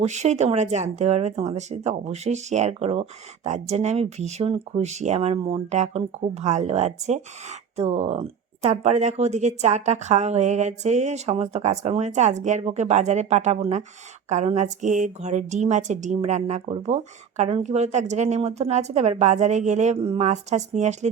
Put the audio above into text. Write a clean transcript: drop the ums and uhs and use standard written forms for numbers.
অবশ্যই তোমরা জানতে পারবে, তোমাদের সাথে তো অবশ্যই শেয়ার করব। তার জন্য আমি ভীষণ খুশি, আমার মনটা এখন খুব ভালো আছে। তো তারপরে দেখো ওদিকে চাটা খাওয়া হয়ে গেছে, সমস্ত কাজকর্ম হয়েছে। আজকে আর ওকে বাজারে পাঠাবো না, কারণ আজকে ঘরে ডিম আছে, ডিম রান্না করব। কারণ কি বলতো, এক জায়গায় নেমন্তন্ন আছে, তো এবার বাজারে গেলে মাছ টাছ নিয়ে আসলে।